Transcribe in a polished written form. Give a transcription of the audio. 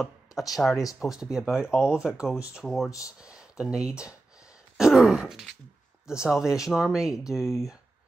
A charity is supposed to be about. All of it goes towards the need. The Salvation Army do.